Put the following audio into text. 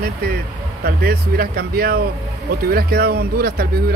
Tal vez hubieras cambiado o te hubieras quedado en Honduras, tal vez.